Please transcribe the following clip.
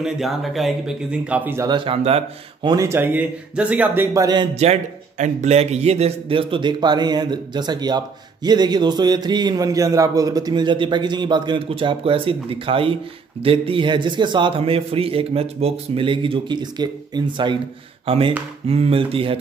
ध्यान रखा है कि पैकेजिंग काफ़ी ज़्यादा शानदार होनी चाहिए। जैसे कि आप देख पा रहे हैं Z and black, ये दोस्तों देख पा रहे हैं। जैसा कि आप ये देखिए दोस्तों, ये 3 in 1 के अंदर आपको अगरबत्ती मिल जाती है। पैकेजिंग की बात करें तो कुछ आपको ऐसी दिखाई देती है, जिसके साथ हमें फ्री एक मैच बॉक्स मिलेगी जो कि इसके इनसाइड हमें मिलती है।